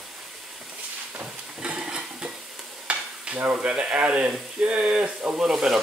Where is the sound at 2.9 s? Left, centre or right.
Right.